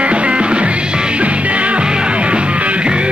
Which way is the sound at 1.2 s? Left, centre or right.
Right.